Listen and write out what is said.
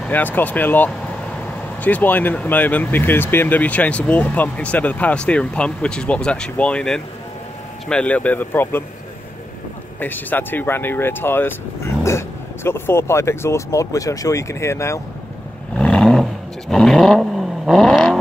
It has cost me a lot. She's whining at the moment because BMW changed the water pump instead of the power steering pump, which is what was actually whining, which made a little bit of a problem. It's just had two brand new rear tyres. It's got the 4-pipe exhaust mod, which I'm sure you can hear now, which is probably...